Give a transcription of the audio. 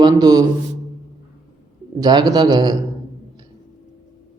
ಒಂದು ಜಾಗದಾಗ.